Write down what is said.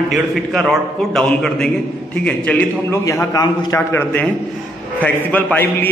1.5 feet का rod को down कर देंगे, ठीक है। चलिए तो हम लोग यहाँ काम को स्टार्ट करते हैं। फ्लेक्सिबल पाइप लिए।